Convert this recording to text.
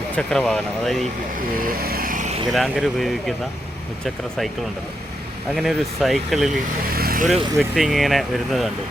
മുച്ചക്ര വാഹനം, അതായത് ഈ വികലാംഗർ ഉപയോഗിക്കുന്ന മുച്ചക്ര സൈക്കിളുണ്ടല്ലോ, അങ്ങനെ ഒരു സൈക്കിളിൽ ഒരു വ്യക്തി ഇങ്ങനെ വരുന്നത് കണ്ടു.